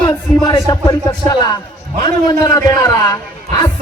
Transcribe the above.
सीमारेषा परिकक्षाला मानवंदना देणारा आज.